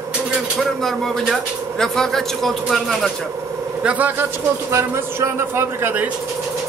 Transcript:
Bugün Fırınlar Mobilya refakatçi koltuklarını anlatacağım. Refakatçi koltuklarımız şu anda fabrikadayız.